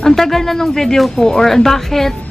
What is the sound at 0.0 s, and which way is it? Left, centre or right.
A woman's voice, centre.